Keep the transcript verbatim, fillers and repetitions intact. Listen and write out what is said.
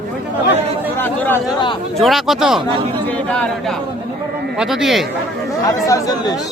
জোড়া কত? কত দিয়ে?